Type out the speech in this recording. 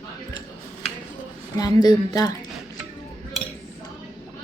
น้ำดื่มจ้ะ